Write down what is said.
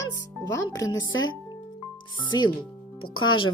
Вам принесе силу, покаже.